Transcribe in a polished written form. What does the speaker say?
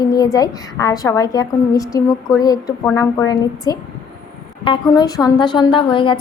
নিয়ে যাই। আর সবাইকে এখন মিষ্টি মুখ করিয়ে একটু প্রণাম করে নিচ্ছি। এখন ওই সন্ধ্যা সন্ধ্যা হয়ে গেছে।